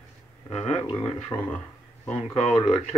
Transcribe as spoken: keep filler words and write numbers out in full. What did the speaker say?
All right, we went from a phone call to a text.